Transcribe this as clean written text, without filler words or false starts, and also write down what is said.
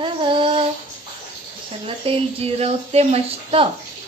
हो, सगळं तेल जिरवते मस्त.